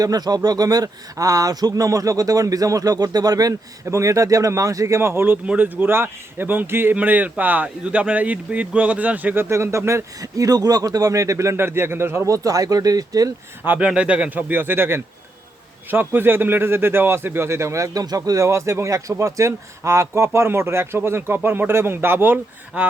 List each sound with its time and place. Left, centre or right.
0.0 s speech: right
3.8 s a man's voice: right
13.7 s a man's voice: centre